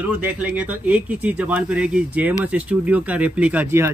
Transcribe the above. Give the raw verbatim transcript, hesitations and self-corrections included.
जरूर देख लेंगे तो एक ही चीज जबान पे रहेगी, जेएमएस स्टूडियो का रेप्लिका। जी हाँ।